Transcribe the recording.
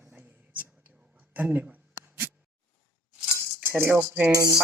नाही आहे ह्याच्यामध्ये ओवा. धन्यवाद. Hello friend.